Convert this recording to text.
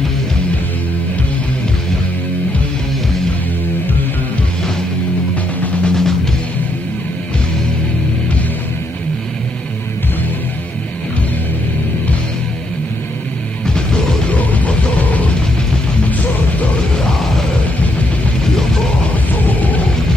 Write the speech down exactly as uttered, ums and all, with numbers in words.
(no speech)